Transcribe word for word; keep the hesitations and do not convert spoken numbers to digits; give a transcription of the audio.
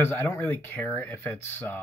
Because I don't really care if it's uh,